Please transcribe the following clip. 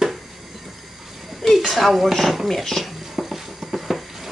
I całość mieszam.